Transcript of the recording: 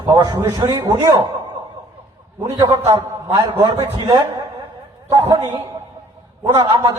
বাবা সুরেশ্বরী উনি যখন তার মায়ের গর্ভে ছিলেন তখনই ওনার আম্মা।